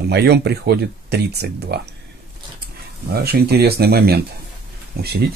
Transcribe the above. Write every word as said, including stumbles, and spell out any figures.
В моем приходе тридцать два. Дальше интересный момент. Усилитель.